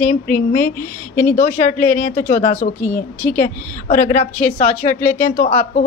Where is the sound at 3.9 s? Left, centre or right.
Left.